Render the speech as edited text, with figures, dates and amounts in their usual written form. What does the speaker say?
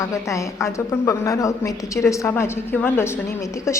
स्वागत आहे. आज आपण बघणार आहोत मेथीची रस्सा भाजी किंवा लसुणी मेथी कशी.